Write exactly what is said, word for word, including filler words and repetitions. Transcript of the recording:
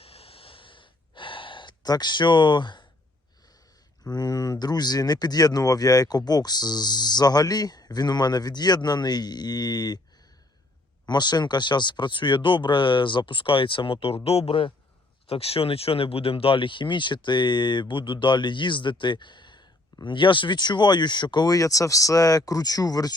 Так що, м, друзі, не під'єднував я екобокс взагалі. Він у мене від'єднаний, і машинка зараз працює добре, запускається мотор добре. Так що нічого не будемо далі хімічити, буду далі їздити. Я ж відчуваю, що коли я це все кручу, верчу,